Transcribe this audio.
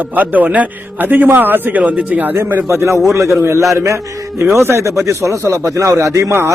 பார்த்த உடனே அதிகமா ஆசைகள் வந்துச்சுங்க. அதே மாதிரி பாத்தீங்கன்னா ஊர்ல இருக்கிறவங்க எல்லாருமே இந்த விவசாயத்தை பத்தி சொல்ல சொல்ல பாத்தீங்கன்னா அவருக்கு அதிகமா.